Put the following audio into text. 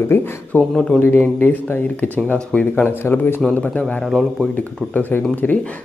So இன்னும் 29 days தான் இருக்குச்சுங்களா. So இதுக்கான செலிப்ரேஷன் வந்து பார்த்தீங்கன்னா வேறு அளவில் போயிட்டு இருக்குது, ட்விட்டர் சைடும் சரி.